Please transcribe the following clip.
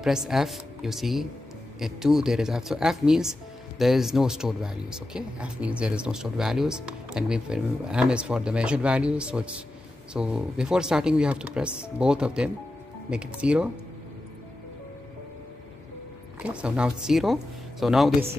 Press F, you see at 2 there is F. So F means there is no stored values. Okay, F means there is no stored values, and M is for the measured values. So before starting we have to press both of them, make it 0. Okay, so now it's 0. So now this